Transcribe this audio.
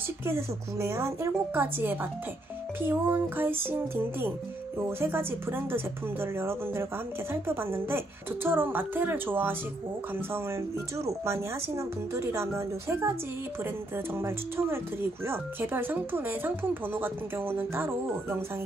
시켓에서 구매한 7가지의 마테, 피온, 카이신, 딩딩 요 세 가지 브랜드 제품들을 여러분들과 함께 살펴봤는데, 저처럼 마테를 좋아하시고 감성을 위주로 많이 하시는 분들이라면 요 세 가지 브랜드 정말 추천을 드리고요. 개별 상품의 상품 번호 같은 경우는 따로 영상에